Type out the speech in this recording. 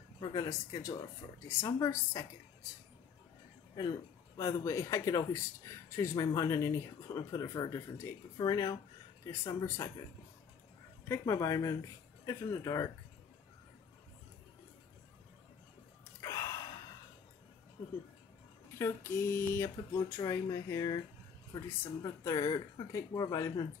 We're going to schedule it for December 2nd. And by the way, I could always change my mind on any of them and put it for a different date. But for right now, December 2nd. Take my vitamins. It's in the dark. Okay, I put blow drying my hair for December 3rd. I'll take more vitamins.